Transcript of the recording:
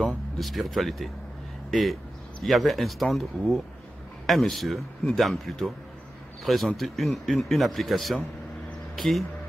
De spiritualité. Et il y avait un stand où un monsieur, une dame plutôt, présentait une application qui